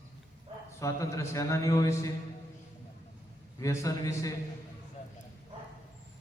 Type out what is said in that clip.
સ્વાતંત્ર્ય સેનાનીઓ વિશે, વ્યસન વિશે.